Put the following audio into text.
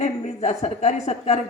मी सरकारी सत्कार.